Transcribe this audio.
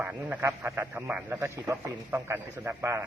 มันนะครับผ่าตัดทำหมันแล้วก็ฉีดวัคซีนป้องกันพิษสุนัขบ้า